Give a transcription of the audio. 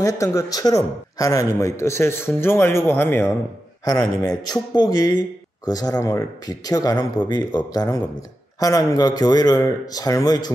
했던 것처럼 하나님의 뜻에 순종하려고 하면 하나님의 축복이 그 사람을 비켜가는 법이 없다는 겁니다. 하나님과 교회를 삶의